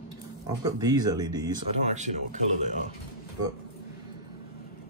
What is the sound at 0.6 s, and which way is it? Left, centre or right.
Speech, centre.